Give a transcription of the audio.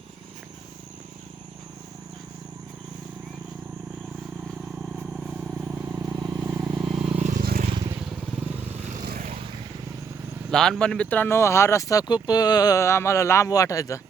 लहानपणी मित्रांनो हा रस्ता खूप आम्हाला लांब वाटायचा.